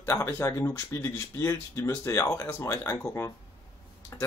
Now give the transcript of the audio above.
Da habe ich ja genug Spiele gespielt, die müsst ihr ja auch erstmal euch angucken.